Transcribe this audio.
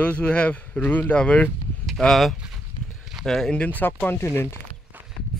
Those who have ruled our Indian subcontinent.